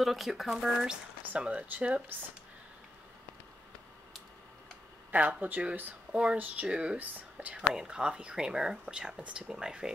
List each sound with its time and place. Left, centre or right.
0.0 s speech: centre
1.4 s speech: right
5.1 s speech: right
7.5 s speech: centre
9.1 s speech: right
9.5 s speech: centre